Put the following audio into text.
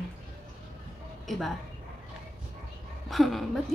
Iba? Ba't